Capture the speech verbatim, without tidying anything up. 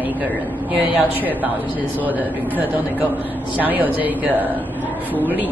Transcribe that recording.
一个人，因为要确保就是所有的旅客都能够享有这个福利。